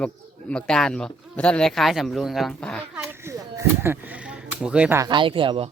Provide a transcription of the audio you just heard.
บักตาลบ่ บ่ทันได้ขายซ้ำ ลุงกำลังผ่า บ่เคยผ่าขายจักเทื่อบ่?